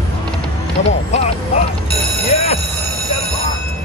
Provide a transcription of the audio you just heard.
Come on, pot, pot. Yes! Got a pot.